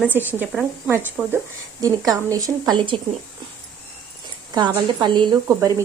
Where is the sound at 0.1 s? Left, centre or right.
Centre.